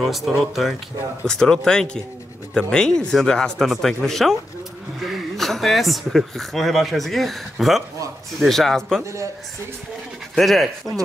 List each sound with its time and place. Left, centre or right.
0.0 s a man's voice: centre
9.0 s a man's voice: right
10.3 s a man's voice: centre